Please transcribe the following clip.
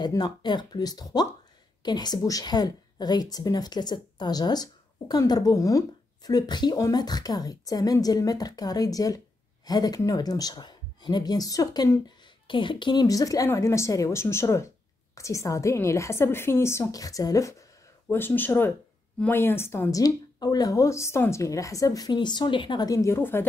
عندنا R+3، كنحسبوا شحال غيتبنى في ثلاثة طاجات وكنضربوهم في le prix au mètre carré، الثمن ديال ال mètre carré ديال هذاك النوع ديال المشروع. هنا bien sûr كاينين بزاف الأنواع ديال المشاريع، واش مشروع اقتصادي يعني على حسب ال finition كيختلف، واش مشروع moyen standing أو لا haut standing على حسب ال finition اللي حنا غادي نديرو في هذاك.